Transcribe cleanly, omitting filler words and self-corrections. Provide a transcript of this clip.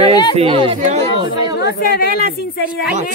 Sí. No se ve la sinceridad.